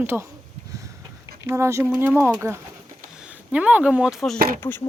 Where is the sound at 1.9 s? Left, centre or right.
Right.